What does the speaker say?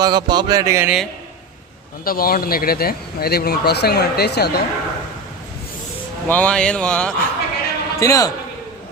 బాగా పాపులారిటీ కానీ అంతా బాగుంటుంది ఇక్కడైతే. అయితే ఇప్పుడు ప్రస్తుతం మనం టేస్ట్ చేద్దాం. మామా ఏంది మామా తిను.